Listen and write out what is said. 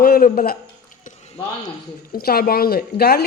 రుబ్బల. బాగుంది. చాలా బాగుంది. గార్లిక్.